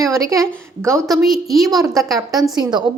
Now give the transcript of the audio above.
ಅವರಿಗೆ ಗೌತಮಿ ಈ ವಾರದ ಕ್ಯಾಪ್ಟನ್ಸಿಯಿಂದ.